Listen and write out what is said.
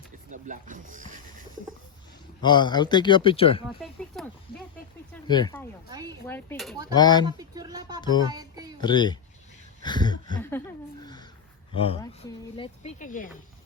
It's the blackness. Oh, I'll take you a picture. Oh, take picture. Be, take picture Here. Tayo. While picking. One, two, three. Oh. Okay, let's pick again.